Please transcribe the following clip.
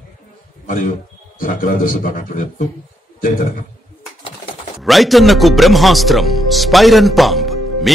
మరియు సంక్రాంతి శుభాకాంక్షలు చెప్తూ జై తెలంగాణ. రైతన్నకు బ్రహ్మాస్త్రం స్పైరన్ పంప్.